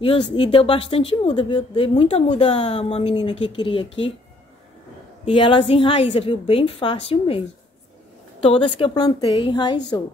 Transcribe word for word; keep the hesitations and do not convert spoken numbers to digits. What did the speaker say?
E, os, e deu bastante muda, viu? Dei muita muda a uma menina que queria aqui. E elas enraizam, viu? Bem fácil mesmo. Todas que eu plantei enraizou.